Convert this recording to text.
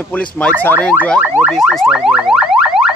Police mic siren जो है वो भी इंस्टॉल किया गया है।